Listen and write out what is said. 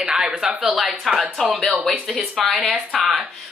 Iris. I feel like Tone Bell wasted his fine ass time.